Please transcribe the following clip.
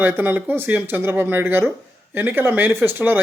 రైతన్నలకు సీఎం చంద్రబాబు నాయుడు గారు ఎన్నికల మేనిఫెస్టోలో.